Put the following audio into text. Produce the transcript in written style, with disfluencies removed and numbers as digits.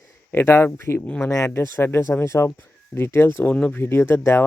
এটার মানে অ্যাড্রেস ফ্যাড্রেস আমি সব ডিটেলস অন্য ভিডিওতে দেওয়া।